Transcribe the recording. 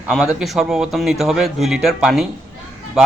আমাদেরকে সর্বপ্রথম নিতে হবে 2 লিটার পানি বা।